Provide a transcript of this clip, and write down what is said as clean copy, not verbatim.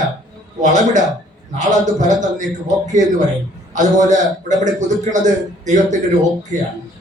വളമിടാം, നാളെ അത് ഫലം തന്നേക്കും, ഓക്കെ എന്ന് പറയും. അതുപോലെ ഉടമ്പടി പുതുക്കണത് ദൈവത്തിന്റെ ഒരു ഓക്കെയാണ്.